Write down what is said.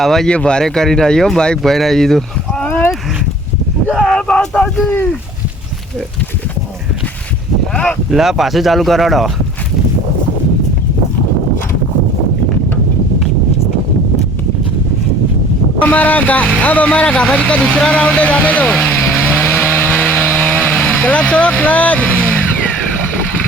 આવાજ ભારે કરી નાખ્યો, બાઈક ભાઈ નાખી દીધું. જય માતાજી. લા, પાછું ચાલુ કરાડો. अब हमारा गाभाजी का दूसरा राउंड है, जाने दो। क्लच छोड़ो, क्लच।